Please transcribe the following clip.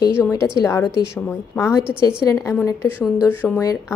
সেই সময়টা ছিল আরতির সময়। মা হয়তো চেয়েছিলেন এমন একটা সুন্দর সময়ের।